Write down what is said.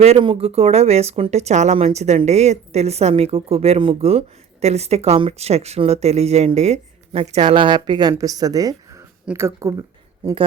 కుబేర ముగ్గు కూడా వేసుకుంటే చాలా మంచిదండి. తెలుసా మీకు కుబేర ముగ్గు? తెలిస్తే కామెంట్ సెక్షన్లో తెలియజేయండి. నాకు చాలా హ్యాపీగా అనిపిస్తుంది. ఇంకా.